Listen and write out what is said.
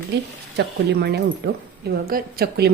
ಇಲ್ಲಿ ಚಕ್ಕುಲಿ ಮಣೆ ಉಂಟು. ಇವಾಗ ಚಕ್ಕುಲಿ.